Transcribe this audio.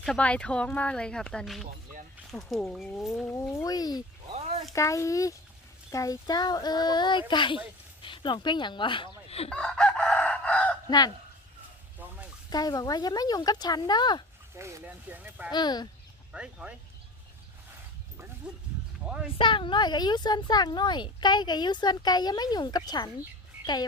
สบายท้องมากเลยครับตอนนี้ โอ้โห ไก่ ไก่เจ้าเอ้ย ไก่ ลองเพลงอย่างวะ นั่น ไก่บอกว่าอย่ามายุ่งกับฉันเด้อ ไก่เรียนเสียงในป่า เออ ไปถอย ไปทางพุ่นถอย สร้างน้อยก็อยู่ส่วนสร้างน้อย ไก่ก็อยู่ส่วนไก่อย่ามายุ่งกับฉัน ไก่